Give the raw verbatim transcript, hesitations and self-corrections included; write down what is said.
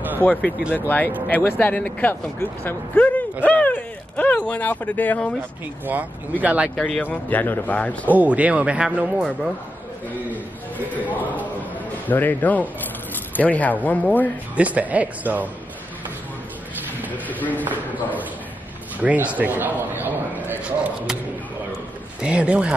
four fifty look like. Hey, what's that in the cup? Some good, some goodie. Uh, uh, one out for the day, homies. Pink walk. We got like thirty of them. Y'all know the vibes. Oh, they don't even have no more, bro. No, they don't. They only have one more. This the X though. That's the green sticker. Green sticker. I want it. I want the X R. Damn, they don't have.